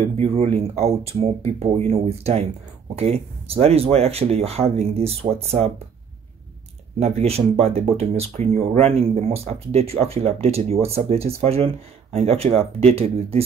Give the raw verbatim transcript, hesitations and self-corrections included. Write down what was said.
Be rolling out more people, you know, with time. Okay, so that is why actually you're having this WhatsApp navigation bar at the bottom of your screen. You're running the most up-to-date. You actually updated your WhatsApp latest version, and you actually updated with this.